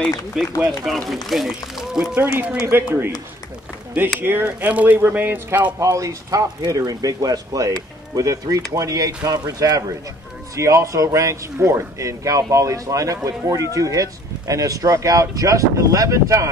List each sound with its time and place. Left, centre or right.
0.3 s speech: centre
2.1 s speech: right
4.2 s speech: right
5.8 s speech: right
10.5 s a man's voice: right